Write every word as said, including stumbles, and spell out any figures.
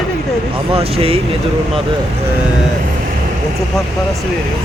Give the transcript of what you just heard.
De gideriz. Ama şey nedir onun adı? Ee, otopark parası veriyor.